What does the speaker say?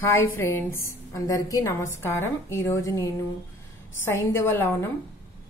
Hi friends, అందరికీ నమస్కారం. ఈరోజు నేను సైంధవ లవణం.